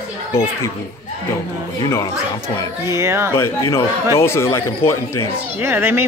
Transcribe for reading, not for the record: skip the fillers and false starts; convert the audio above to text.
Both people don't do, but you know what I'm saying. I'm playing. Yeah. But you know, those are like important things. Yeah, they mean.